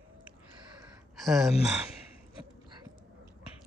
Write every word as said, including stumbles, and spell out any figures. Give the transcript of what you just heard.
Um.